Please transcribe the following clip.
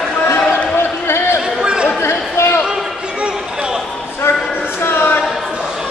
Keep working your hips. Work your hips out. Keep moving, Circle to the side.